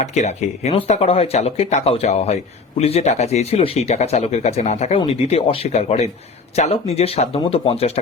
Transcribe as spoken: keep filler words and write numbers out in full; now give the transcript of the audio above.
আটকে রাখে। হেনস্থা করা হয় চালককে, টাকাও চাওয়া হয়। পুলিশ যে টাকা চেয়েছিল সেই টাকা চালকের কাছে না থাকায় উনি দিতে অস্বীকার করেন। চালক নিজের সাধ্যমতো পঞ্চাশ টাকা।